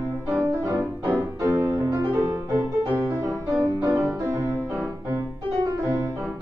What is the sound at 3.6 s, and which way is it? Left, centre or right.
Piano, right.